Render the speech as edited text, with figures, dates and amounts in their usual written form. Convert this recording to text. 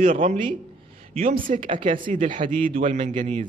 الرملي يمسك أكاسيد الحديد والمنغنيز.